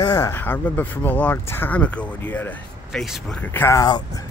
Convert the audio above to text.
Yeah, I remember from a long time ago when you had a Facebook account.